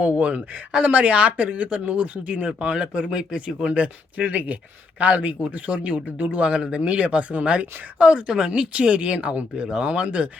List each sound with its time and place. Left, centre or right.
0.0 s speech: right
2.5 s speech: centre